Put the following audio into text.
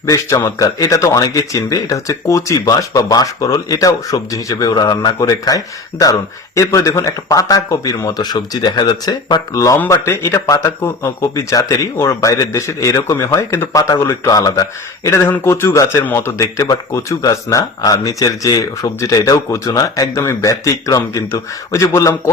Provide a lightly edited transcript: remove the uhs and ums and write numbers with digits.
বেশ চমৎকার। এটা তো অনেকেই চিনবে, এটা হচ্ছে কচি বাঁশ বা বাঁশকরল, এটাও সবজি হিসেবে ওরা রান্না করে খায়, দারুণ। এরপরে দেখুন একটা পাতা কপির মতো সবজি দেখা যাচ্ছে, বাট লম্বাটে। এটা পাতা কপি জাতেরই, ওর বাইরের দেশের এরকমই হয়, কিন্তু পাতাগুলো একটু আলাদা। এটা দেখুন কচু গাছের মতো দেখতে, বাট কচু গাছ না। আর নিচের যে সবজিটা এটাও কচু না, একদমই ব্যতিক্রম। কিন্তু ওই যে বললাম।